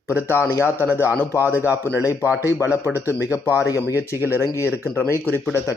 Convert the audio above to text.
பிரித்தானியா தனது அணு பாதுகாப்பு நிலைப்பாட்டை பலப்படுத்தும் மிக பாரிய முயற்சியில் இறங்கியிருக்கின்றமை குறிப்பிடத்தக்கது.